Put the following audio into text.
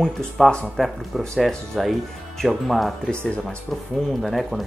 Muitos passam até por processos aí de alguma tristeza mais profunda, né? Quando a